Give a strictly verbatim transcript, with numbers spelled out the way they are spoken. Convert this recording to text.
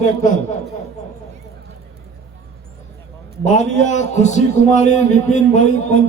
Tractor. Bariya Khushi Kumari Vipinbhai.